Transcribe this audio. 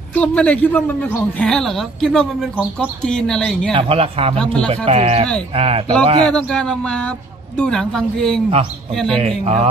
ก็ไม่ได้คิดว่ามันเป็นของแท้หรอกครับ คิดว่ามันเป็นของก๊อปจีนอะไรอย่างเงี้ย เพราะราคามันถูกแปลกๆ เราแค่ต้องการเอามาดูหนังฟังเพลงแค่นั้นเองครับ